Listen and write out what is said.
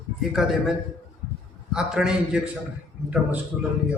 એકાદ ml. આ ત્રણેય ઇન્જેક્શન ઇન્ટ્રામસ્ક્યુલરલી.